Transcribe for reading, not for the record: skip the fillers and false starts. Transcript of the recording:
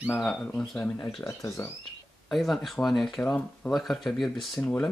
مع الأنثى من أجل التزاوج. أيضا إخواني الكرام، ذكر كبير بالسن ولم.